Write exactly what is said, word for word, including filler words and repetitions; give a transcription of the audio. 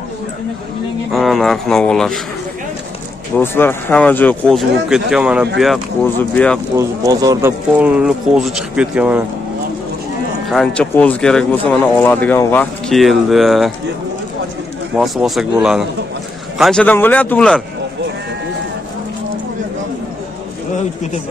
Mana narx-navolar. Do'stlar, hamma joy qo'zi bo'lib ketgan. Mana bu yoq qo'zi, bu yoq qo'zi, bozorda polni qo'zi chiqib ketgan mana. Qancha qo'zi kerak bo'lsa, mana oladigan vaqt keldi. Bosib olsak bo'ladi. Qanchadan bo'lyapti bular?